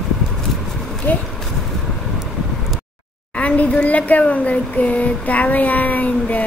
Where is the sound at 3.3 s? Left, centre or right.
Left.